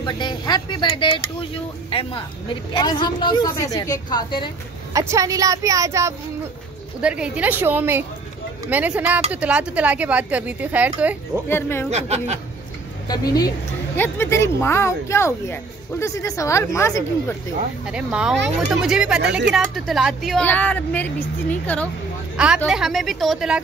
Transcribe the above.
Birthday, happy birthday to you Emma, मेरी प्यारी और हम लोग सब ऐसे केक खाते रहे। अच्छा अनिला, आप ही आज आप उधर गई थी ना शो में, मैंने सुना आप तो तुला तुतला के बात कर रही थी, खैर तो है? यार मैं हूँ तुतली। कभी नहीं। यार मैं तेरी माँ हूँ, क्या हो गया है? उल्टे सीधे सवाल माँ से क्यों करते हो? अरे माँ हूँ वो तो मुझे भी पता है, लेकिन आप तो तुलाती हो। यार मेरी बेइज्जती नहीं करो। आपने हमें भी तोतला।